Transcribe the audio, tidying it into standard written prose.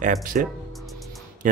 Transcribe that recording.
App से।